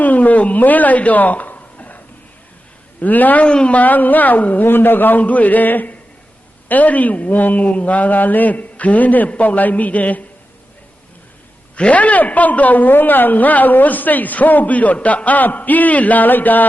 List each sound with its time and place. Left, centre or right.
0.0 s a sound: left
3.0 s a woman's voice: left
3.4 s speech: centre
3.8 s a woman's voice: left
4.6 s a woman's voice: left
11.8 s a woman's voice: left